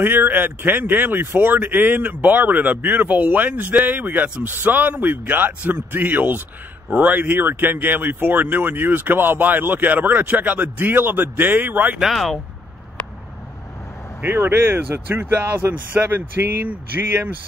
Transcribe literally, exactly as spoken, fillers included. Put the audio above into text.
Here at Ken Ganley Ford in Barberton. A beautiful Wednesday. We got some sun. We've got some deals right here at Ken Ganley Ford, new and used. Come on by and look at them. We're going to check out the deal of the day right now. Here it is, a two thousand seventeen G M C.